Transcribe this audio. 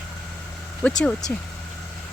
వచ్చే వచ్చే.